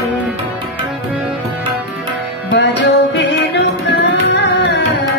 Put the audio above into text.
বাজো বেণুগান।